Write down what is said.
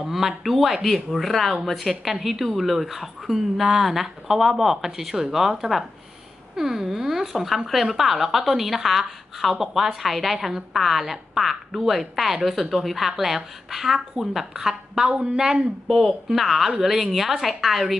มาด้วย เดี๋ยวเรามาเช็ดกันให้ดูเลยค่ะครึ่งหน้านะ เพราะว่าบอกกันเฉยๆก็จะแบบ สมคำเคลมหรือเปล่า แล้วก็ตัวนี้นะคะ เขาบอกว่าใช้ได้ทั้งตาและปากด้วย แต่โดยส่วนตัวพี่พักแล้ว ถ้าคุณแบบคัดเบ้าแน่นโบกหนาหรืออะไรอย่างเงี้ย ก็ใช้ eye.